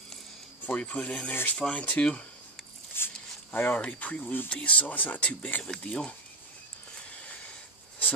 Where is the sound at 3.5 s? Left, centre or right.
Left.